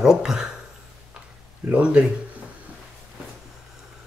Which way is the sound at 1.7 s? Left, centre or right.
Centre.